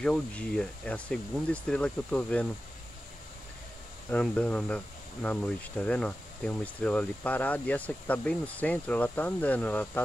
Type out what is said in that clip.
É o dia, é a segunda estrela que eu tô vendo andando na noite, tá vendo? Tem uma estrela ali parada e essa que tá bem no centro, ela tá andando, ela tá